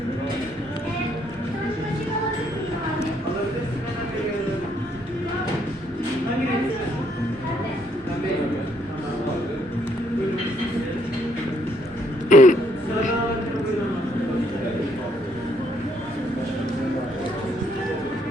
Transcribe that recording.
Kaşık alabilir miyim abi? Alabilirsin, hemen veriyorum. Hangi renk istiyorsun? Pembe. Pembe istiyorsun. Tamam. Buyurun. Sıradan alabilirim, buyurun.